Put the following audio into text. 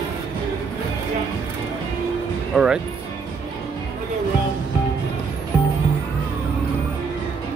All right.